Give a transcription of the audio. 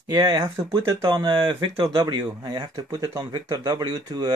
Yeah, I have to put it on Victor W. I have to put it on Victor W to.